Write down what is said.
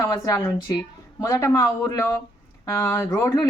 సంవత్సరాల నుంచి. మొదట మా ఊర్లో రోడ్లు.